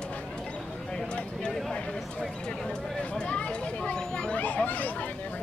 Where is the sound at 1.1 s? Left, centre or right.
Left.